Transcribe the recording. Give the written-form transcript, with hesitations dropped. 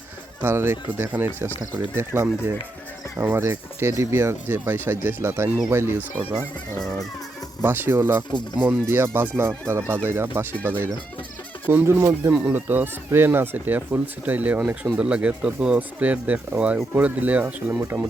তারা একটু দেখানোর চেষ্টা করি। দেখলাম যে আমার এক টেডি বিয়ার যে ভাই সাহায্য তাই মোবাইল ইউজ করা, আর বাঁশিওয়ালা খুব মন দিয়া বাজনা তারা বাজাইরা, বাঁশি বাজাইরা। কুঞ্জুর মধ্যে মূলত স্প্রে না ছিটিয়ে ফুল ছিটাইলে অনেক সুন্দর লাগে, তবুও স্প্রে দেওয়ায় উপরে দিলে আসলে মোটামুটি।